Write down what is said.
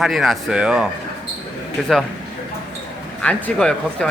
칼이 났어요. 그래서 안 찍어요. 걱정.